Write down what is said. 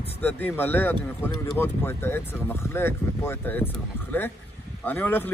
צדדי מלא, אתם יכולים לראות פה את העצר מחלק ופה את העצר מחלק. אני הולך.